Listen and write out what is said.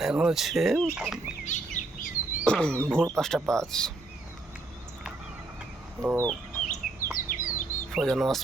এখন হচ্ছে ভোর 5টা 5। তো ফজর নামাজ।